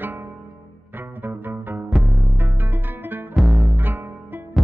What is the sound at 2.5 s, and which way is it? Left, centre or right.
Music, right.